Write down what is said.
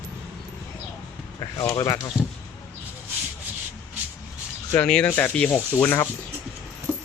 อ่ะเอาออกไปบาทครับ เครื่องนี้ตั้งแต่ปี 60 นะครับ